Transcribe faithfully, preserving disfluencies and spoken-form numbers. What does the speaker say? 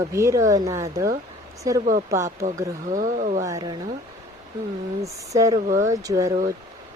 अभिरनाद सर्व पापग्रह वारण सर्व ज्वरो.